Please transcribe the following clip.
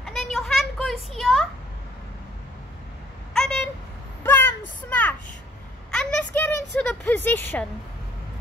And then your hand goes here, and then bam, smash. And let's get into the position.